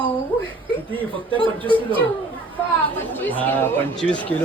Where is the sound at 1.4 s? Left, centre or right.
Centre.